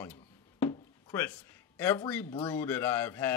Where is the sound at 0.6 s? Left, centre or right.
Centre.